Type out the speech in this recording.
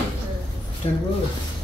Trăn bơ.